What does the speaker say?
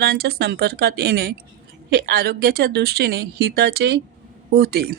संपर्कात येणे हे आरोग्याच्या दृष्टीने हिताचे होते.